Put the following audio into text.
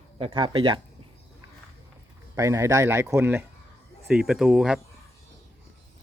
ราคาประหยัด ไปไหนได้หลายคนเลย 4 ประตูครับ